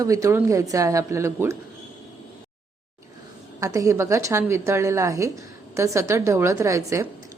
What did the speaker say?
वितळून घ्यायचं आहे आपल्याला गूळ. आता हे बघा, छान वितळलेलं आहे. तर सतत ढवळत राहायचंय.